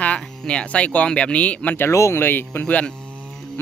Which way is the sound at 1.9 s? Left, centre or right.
Left.